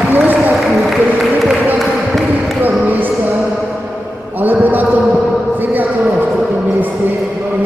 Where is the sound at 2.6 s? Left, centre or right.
Right.